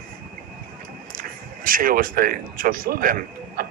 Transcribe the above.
সেই অবস্থায় চলতো। দেন।